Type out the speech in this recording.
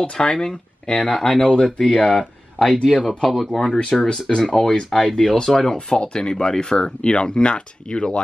Timing, and I know that the idea of a public laundry service isn't always ideal, so I don't fault anybody for, you know, not utilizing.